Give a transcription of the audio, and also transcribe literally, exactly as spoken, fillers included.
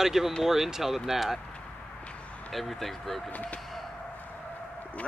Gotta give them more intel than that. Everything's broken.